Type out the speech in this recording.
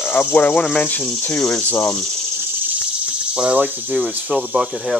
What I want to mention too is what I like to do is fill the bucket half.